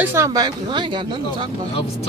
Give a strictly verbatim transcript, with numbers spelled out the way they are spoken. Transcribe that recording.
Say something, babe, because I ain't got nothing to talk about. I was.